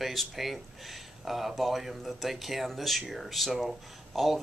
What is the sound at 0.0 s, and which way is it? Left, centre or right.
Speech, centre.